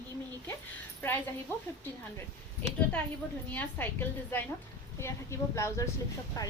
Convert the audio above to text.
মিহি মিহিকৈ। প্ৰাইচ আহিব 1500। এইটো এটা আহিব ধুনীয়া চাইকেল ডিজাইনত। এয়া থাকিব ব্লাউজৰ শ্লিভছত পাৰি।